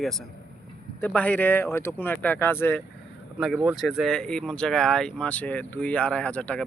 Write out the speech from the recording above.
গেছেন। তো বাহিরে হয়তো কোনো একটা কাজে আপনাকে বলছে যে এই জায়গায় আয়, মাসে 2-2.5 হাজার টাকা।